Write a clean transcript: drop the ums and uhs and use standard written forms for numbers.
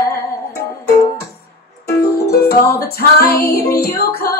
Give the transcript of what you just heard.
With all the time you could.